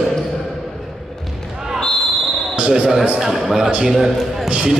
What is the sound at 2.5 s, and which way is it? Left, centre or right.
Basketball bounce, right.